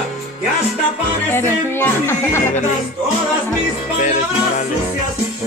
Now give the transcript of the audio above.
Que hasta parecen bonitas todas mis palabras sucias.